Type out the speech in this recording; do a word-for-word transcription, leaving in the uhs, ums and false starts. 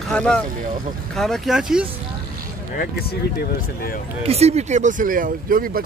खाना खाना क्या चीज़? मैं किसी भी टेबल से ले आओ। किसी भी टेबल से ले आओ, जो भी।